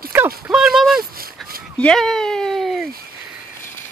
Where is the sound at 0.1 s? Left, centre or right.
Right.